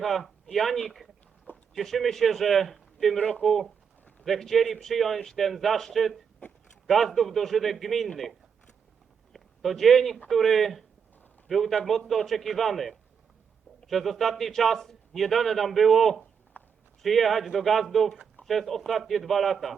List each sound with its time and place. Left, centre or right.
0.0 s a man's voice: centre
3.2 s speech: left
3.4 s a man's voice: centre
16.6 s a sound: left
17.0 s a man's voice: centre